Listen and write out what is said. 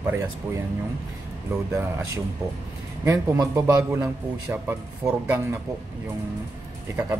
Parehas po yan yung load assume po. Ngayon po, magbabago lang po siya pag 4 gang na po yung ikakabit.